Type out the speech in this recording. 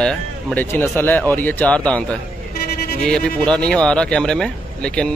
है, मड़ेची नस्ल है और ये 4 दांत है। ये अभी पूरा नहीं आ रहा कैमरे में, लेकिन।